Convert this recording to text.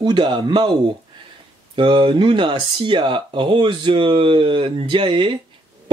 Ouda, Mao, Nuna, Sia, Rose Ndiaye,